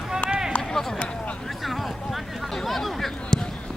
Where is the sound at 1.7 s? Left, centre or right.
Centre.